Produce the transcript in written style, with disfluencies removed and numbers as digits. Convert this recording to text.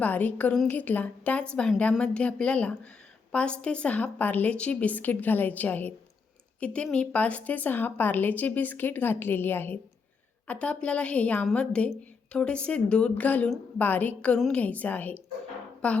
बारीक करून घेतला. त्याच भांड्यामध्ये आपल्याला 5 ते 6 पार्लेची बिस्किट घालायची आहेत. इथे मी 5 ते 6 पार्लेची बिस्किट घातलेली आहेत. आता आपल्याला हे यामध्ये थोडेसे दूध घालून बारीक करून घ्यायचं आहे. पाहू.